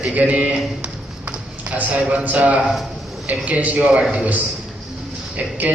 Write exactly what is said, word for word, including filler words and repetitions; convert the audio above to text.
ठिकाणी आज साहेबांचा एक्क्याऐंशीवा वाढदिवस. एक्क्याऐंशी.